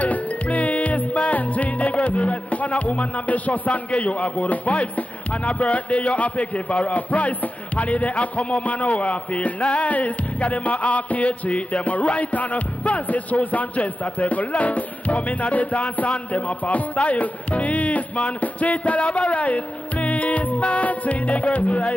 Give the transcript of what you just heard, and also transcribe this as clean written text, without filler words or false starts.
Please, man, treat the girls right. And a woman ambitious and give you a good vibes. And a birthday you have to give her a price. Holiday I come home and I feel nice. Got them a arcade, treat them right and fancy shoes and dress that take a life. Come in at the dance and them a pop style. Please, man, treat her right. Please, man, treat the girls right.